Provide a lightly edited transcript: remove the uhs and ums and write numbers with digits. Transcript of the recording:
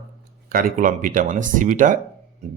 Curriculum ভিটা মানে সিভিটা।